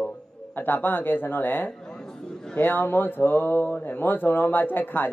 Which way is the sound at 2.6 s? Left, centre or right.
Left.